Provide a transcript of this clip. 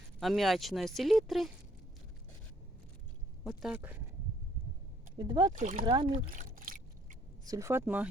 Аміачної селітри. Отак. І 20 грамів сульфат магнію.